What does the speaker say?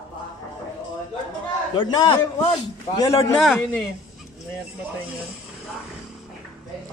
Lord na! Wag! Yeah, Lord na! Yun eh. Mahirap matay yan.